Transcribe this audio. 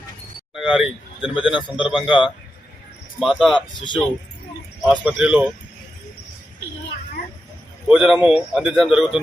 గారి జన్మదిన సందర్భంగా మాతా శిశు ఆసుపత్రిలో భోజనము అందించడం జరుగుతుంది.